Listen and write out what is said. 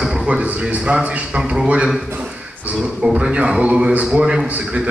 Проходять з реєстрації, що там проводять, з обрання голови зборів, секретаря.